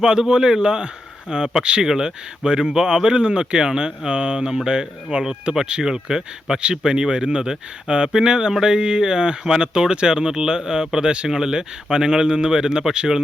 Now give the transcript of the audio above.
അപ്പോൾ അതുപോലെയുള്ള പക്ഷികൾ വരുമ്പോൾ അവരിൽ നിന്നൊക്കെയാണ് നമ്മുടെ വളർത്തു പക്ഷികൾക്ക് പക്ഷിപ്പനി വരുന്നത്. പിന്നെ നമ്മുടെ ഈ വനത്തോട് ചേർന്നിട്ടുള്ള പ്രദേശങ്ങളിൽ വനങ്ങളിൽ നിന്ന് വരുന്ന പക്ഷികളിൽ.